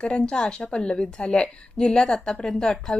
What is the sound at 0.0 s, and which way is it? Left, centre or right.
A woman's voice, left.